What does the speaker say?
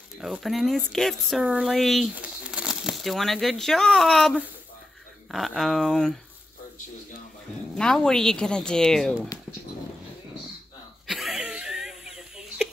Opening his gifts early. He's doing a good job. Uh-oh. Now what are you going to do?